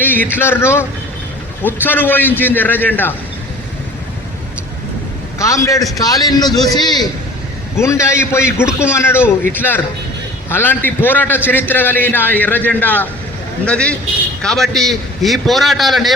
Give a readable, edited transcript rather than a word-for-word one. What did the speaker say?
హిట్లర్ను ఉచ్చలు పోయించింది ఎర్రజెండా. Comrade స్టాలిన్ను చూసి గుండె అయిపోయి గుడుకుమన్నాడు హిట్లర్. అలాంటి పోరాట చరిత్ర కలిగిన ఎర్రజెండా ఉన్నది. కాబట్టి ఈ పోరాటాల.